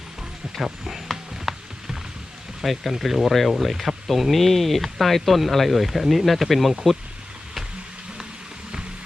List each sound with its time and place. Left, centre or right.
0.5 s speech: centre
1.1 s a sound: centre
2.6 s speech: centre